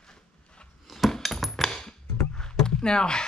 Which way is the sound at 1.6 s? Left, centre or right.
Centre.